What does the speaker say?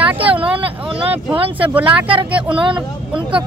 जाके उन्होंने फोन से बुला करके उन्होंने उनको।